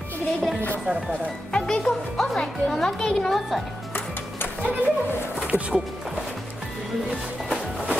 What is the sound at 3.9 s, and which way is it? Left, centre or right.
Music, left.